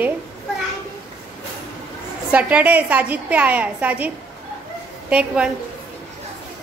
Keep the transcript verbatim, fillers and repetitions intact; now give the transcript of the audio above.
Saturday Sajid पे आया है. Sajid, take one.